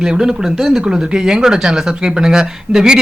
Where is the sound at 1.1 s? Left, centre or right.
Right.